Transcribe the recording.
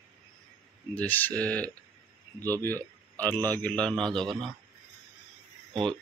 जिससे जो भी अरला गिला अनाज होगा ना वो।